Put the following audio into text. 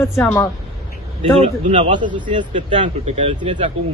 Dați seama. Deci dumneavoastră susțineți că teancul pe care îl țineți acum.